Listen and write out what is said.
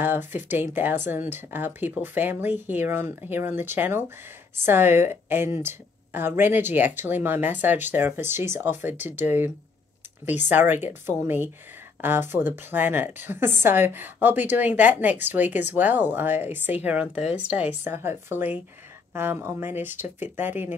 15,000 people family here on the channel. So, and Renergy, actually, my massage therapist, she's offered to be surrogate for me for the planet. So I'll be doing that next week as well. I see her on Thursday, so hopefully I'll manage to fit that in.